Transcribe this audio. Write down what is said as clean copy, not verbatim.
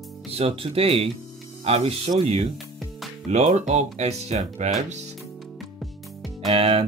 So today I will show you role of SCR valves and